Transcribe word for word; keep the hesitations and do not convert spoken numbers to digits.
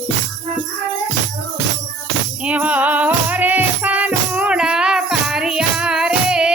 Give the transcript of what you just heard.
હો રે કાનુડા કારિયા રે.